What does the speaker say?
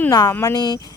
না, মানে।